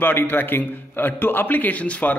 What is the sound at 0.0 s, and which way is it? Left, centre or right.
A man's voice, left.